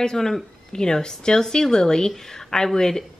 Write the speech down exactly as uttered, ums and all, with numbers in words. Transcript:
Guys wanna, you know, still see Lily, I would